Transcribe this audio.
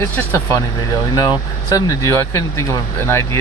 It's just a funny video, you know, something to do. I couldn't think of an idea.